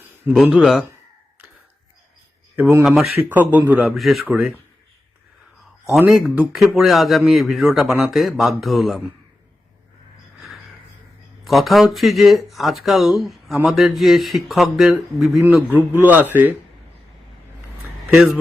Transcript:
বন্ধুরা এবং আমার শিক্ষক বন্ধুরা বিশেষ করে, অনেক দুঃখে পড়ে আজ আমি এই ভিডিওটা বানাতে বাধ্য হলাম। কথা হচ্ছে যে আজকাল আমাদের যে শিক্ষকদের বিভিন্ন গ্রুপগুলো আছে ফেসবুক।